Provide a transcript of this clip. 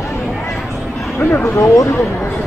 근데도 저 어디가.